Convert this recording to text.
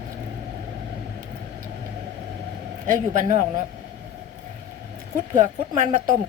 แล้วอยู่บ้านนอกเนาะ ขุดเผือกขุดมันมาต้ม